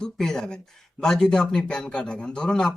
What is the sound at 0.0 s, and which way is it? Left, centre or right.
Speech, centre.